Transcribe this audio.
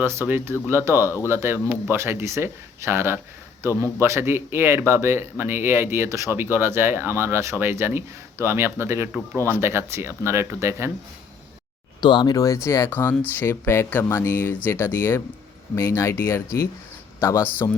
ছবিগুলো তো ওগুলাতে মুখ বসাই দিছে সাহারার। তো মুখ বসাই দিয়ে এআইয়ের ভাবে, মানে এআই দিয়ে তো সবই করা যায়, আমরা সবাই জানি। তো আমি আপনাদের একটু প্রমাণ দেখাচ্ছি, আপনারা একটু দেখেন। তো আমি রয়েছে এখন সে প্যাক, মানে যেটা দিয়ে মেইন আইডি আর কি, তাবাসসুম।